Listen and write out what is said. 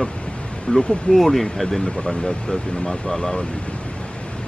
ලොකු පෝලිං හැදෙන්න පටන් ගත්තා සිනමා ශාලාවල් ඉදිරිපිට.